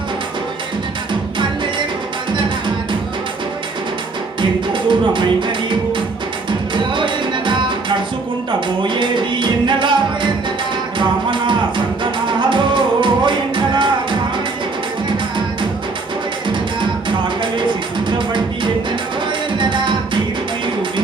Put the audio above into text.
మల్లయ్యకు వందనాలు. ఎంత దూరమైన నీవు నడుచుకుంటా పోయేది ఎన్నెలా, రామనా సందనాలో ఎన్నెలా. కాకలేసి సుట్టబట్టి ఎన్నెలా, తీరు తీరు.